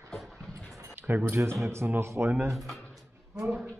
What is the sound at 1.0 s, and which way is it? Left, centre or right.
Speech, right.